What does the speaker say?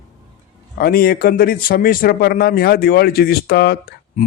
आणि एकंदरीत संमिश्र परिणाम ह्या दिवाळीचे दिसतात.